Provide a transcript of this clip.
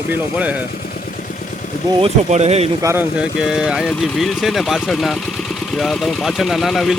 બીલો પડે છે, એ બહુ ઓછો પડે છે. એનું કારણ છે કે અહીંયા જે વ્હીલ છે ને પાછળના, તમે પાછળના નાના વ્હીલ.